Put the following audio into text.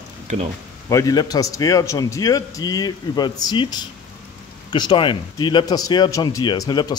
Genau. Weil die Leptastrea John Deere, die überzieht Gestein. Die Leptastrea John Deere ist eine